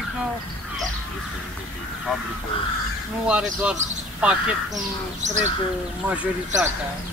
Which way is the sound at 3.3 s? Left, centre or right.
Centre.